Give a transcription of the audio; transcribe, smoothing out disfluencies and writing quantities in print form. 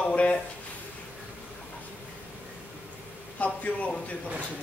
俺、発表が俺という形で。